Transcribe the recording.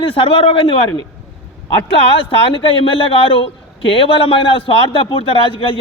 సర్వరోగ నివారిణి. అట్లా స్థానిక ఎమ్మెల్యే గారు కేవలమైన స్వార్థపూరిత రాజకీయాలు.